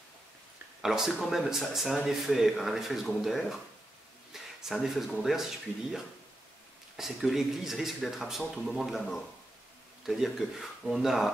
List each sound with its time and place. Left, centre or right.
0.8 s speech: centre
7.0 s speech: centre